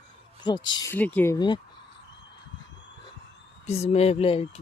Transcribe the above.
Burası çiftlik evi. Bizim evler.